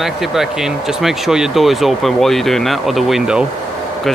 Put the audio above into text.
Connect it back in. Just make sure your door is open while you're doing that, or the window, because